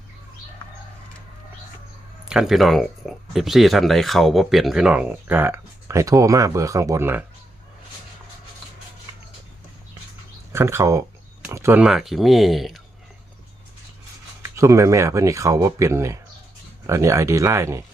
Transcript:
คันพี่น้อง FC ท่านใดเข้าบ่เปลี่ยนพี่น้องก็ให้โทรมาเบอร์ข้างบนนะ คันเขา ส่วนมากที่มี ซุ่มแม่ๆเพิ่นนี่เข้าบ่เป็นนี่ อันนี้ ID Line นี่